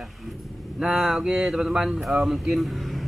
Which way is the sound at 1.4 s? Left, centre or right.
Centre.